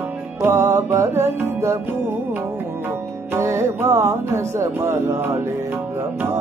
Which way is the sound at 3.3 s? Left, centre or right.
Right.